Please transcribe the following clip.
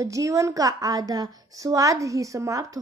जीवन का आधा स्वाद ही समाप्त।